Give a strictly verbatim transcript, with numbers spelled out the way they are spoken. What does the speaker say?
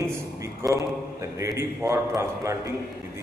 Become ready for transplanting within.